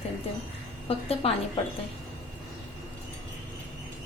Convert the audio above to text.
थेंब थेंब फक्त पाणी पडतंय.